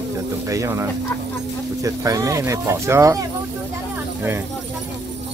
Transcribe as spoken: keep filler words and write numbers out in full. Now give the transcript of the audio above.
Giờ tụi cái nhau nè, tôi chết thay mấy này bỏ cho.